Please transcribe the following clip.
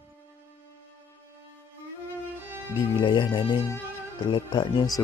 Di wilayah Naning terletaknya